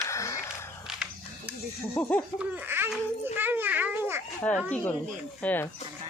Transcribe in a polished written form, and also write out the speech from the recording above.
হ্যাঁ, কি করবি? হ্যাঁ।